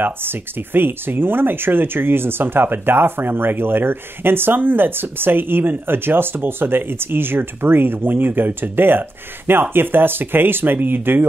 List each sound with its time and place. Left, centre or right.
0.0 s speech: right